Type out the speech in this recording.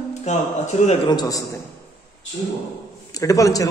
ఆ చెరువు దగ్గర నుంచి వస్తుంది. రెడ్డిపాలెం చెరువు.